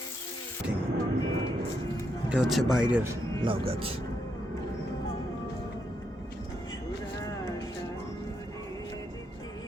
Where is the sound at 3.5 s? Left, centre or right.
Right.